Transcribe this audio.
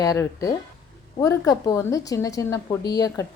Carrot, ஒரு cup வந்து சின்ன சின்ன பொடியாக கட்.